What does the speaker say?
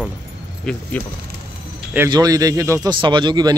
ये पकड़ो। एक जोड़ ये देखिए दोस्तों सवाजों की बनी।